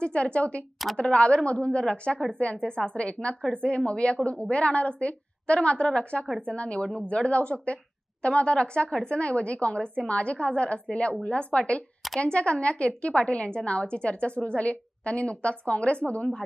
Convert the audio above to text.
चर्चा होती. मात्र रावेरमधून जर रक्षा खडसे यांचे सासरे एकनाथ खडसे हे मविआकडून उभे राहणार असतील तर मात्र रक्षा खडसेंना निवडणूक जड जाऊ शकते. त्यामुळे आता रक्षा खडसेंऐवजी काँग्रेसचे माजी खासदार असलेल्या उल्हास पाटील यांच्या कन्या केतकी पाटील यांच्या नावाची चर्चा सुरू झाली. त्यांनी नुकताच काँग्रेसमधून